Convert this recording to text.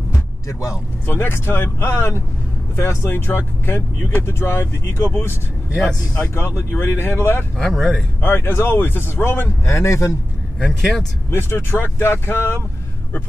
Did well. So next time on the Fast Lane Truck, Kent, you get to drive the EcoBoost. Yes. The iGauntlet. You ready to handle that? I'm ready. All right, as always, this is Roman. And Nathan. And Kent. MrTruck.com.